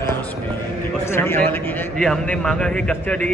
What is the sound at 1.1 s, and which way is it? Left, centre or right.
A man's voice, centre.